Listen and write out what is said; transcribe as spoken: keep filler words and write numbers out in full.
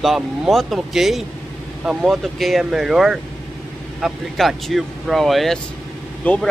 Da Motokey. A Motokey é o melhor aplicativo para I O S do Brasil.